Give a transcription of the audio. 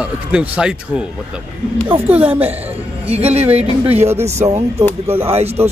कितने उत्साहित हो मतलब? Of course I am eagerly waiting to hear this song, तो because आज तो।